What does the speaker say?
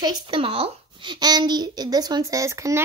Traced them all. And this one says connect.